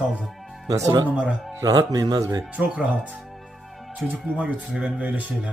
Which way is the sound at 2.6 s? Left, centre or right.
Right.